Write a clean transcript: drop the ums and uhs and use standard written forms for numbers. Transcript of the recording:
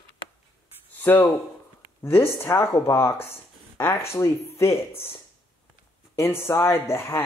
So this tackle box actually fits inside the hat.